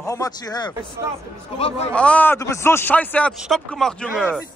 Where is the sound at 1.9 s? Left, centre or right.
Centre.